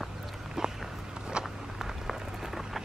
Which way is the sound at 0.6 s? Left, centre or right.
Centre.